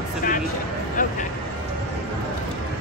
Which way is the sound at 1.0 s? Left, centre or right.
Left.